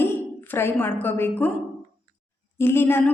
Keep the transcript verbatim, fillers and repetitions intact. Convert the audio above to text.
Fry ಮಾಡ್ಕೋಬೇಕು. ಇಲ್ಲಿ ನಾನು.